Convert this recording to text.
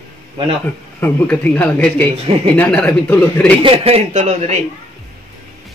Manok. Magkatingala guys kay inana ra min tulo diri. Tulo diri.